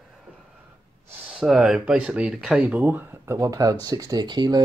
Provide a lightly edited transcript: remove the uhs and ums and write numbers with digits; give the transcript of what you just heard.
So basically the cable at £1.60 a kilo.